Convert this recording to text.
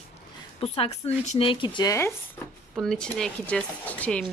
Bu saksının içine ekeceğiz. Bunun içine ekeceğiz çiçeğimizi.